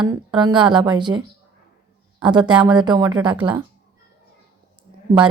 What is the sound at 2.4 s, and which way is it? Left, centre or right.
Speech, centre.